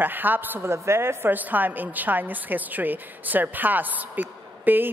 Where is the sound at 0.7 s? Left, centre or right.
Right.